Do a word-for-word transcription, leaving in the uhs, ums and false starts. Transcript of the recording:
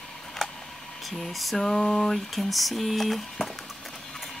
Okay, so you can see.